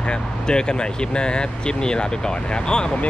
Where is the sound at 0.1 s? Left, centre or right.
Left.